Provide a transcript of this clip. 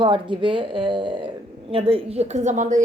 Var gibi ya da yakın zamanda.